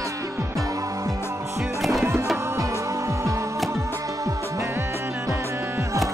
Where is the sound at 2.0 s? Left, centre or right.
Right.